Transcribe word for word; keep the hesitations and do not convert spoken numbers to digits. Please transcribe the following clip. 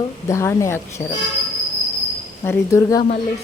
ధ అనే అక్షరం. మరి దుర్గా మల్లేశ్వరి.